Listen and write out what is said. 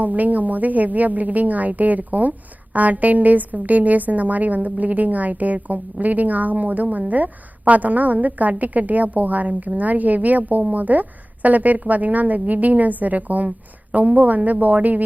அப்படிங்கும் போது ஹெவியாக ப்ளீடிங் ஆகிட்டே இருக்கும். 10 டேஸ் 15 டேஸ் இந்த மாதிரி வந்து ப்ளீடிங் ஆகிட்டே இருக்கும். ப்ளீடிங் ஆகும்போதும் வந்து பார்த்தோம்னா வந்து கட்டி கட்டியாக போக ஆரம்பிக்கும். இந்த மாதிரி ஹெவியாக போகும்போது சில பேருக்கு பார்த்திங்கன்னா அந்த கிடினஸ் இருக்கும், ரொம்ப வந்து பாடி.